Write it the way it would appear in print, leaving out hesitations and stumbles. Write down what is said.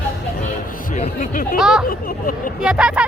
씨. 어! 야, 타, 타.